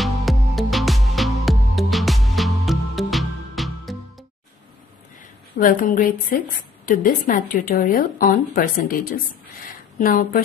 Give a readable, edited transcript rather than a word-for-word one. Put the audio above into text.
Welcome grade 6 to this math tutorial on percentages. Now